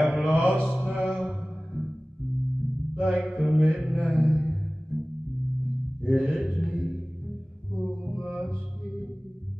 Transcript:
Am lost now, like the midnight. It is me who must be.